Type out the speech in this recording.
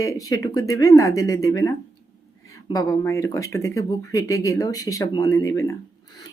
সেটুকু দেবে, না দিলে দেবে না। বাবা মায়ের কষ্ট দেখে বুক ফেটে গেলেও সেসব মনে নেবে না।